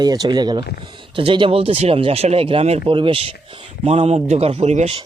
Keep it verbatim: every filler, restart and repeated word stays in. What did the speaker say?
চলে গেল। তো যেটা বলতেছিলাম যে আসলে গ্রামের পরিবেশ মনোমুগ্ধকর পরিবেশ।